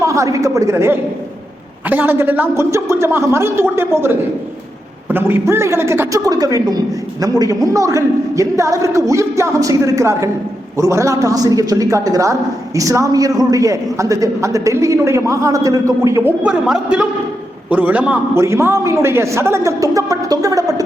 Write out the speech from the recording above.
அறிவிக்கப்படுகிறதே. அடையாளங்கள் எல்லாம் கொஞ்சம் கொஞ்சமாக மறைந்து கொண்டே போகிறது. நம்முடைய பிள்ளைகளுக்கு கற்றுக் கொடுக்க வேண்டும். நம்முடைய முன்னோர்கள் எந்த அளவிற்கு உயிர் தியாகம் செய்திருக்கிறார்கள். ஒரு வரலாற்று ஆசிரியர் சொல்லி காட்டுகிறார், இஸ்லாமியர்களுடைய அந்த டெல்லியினுடைய மாகாணத்தில் இருக்கக்கூடிய ஒவ்வொரு மரத்திலும் ஒரு உலமா, ஒரு இமாமினுடைய சடலங்கள் தொங்கவிடப்பட்டு.